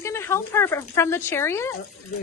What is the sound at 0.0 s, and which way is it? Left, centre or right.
Speech, centre.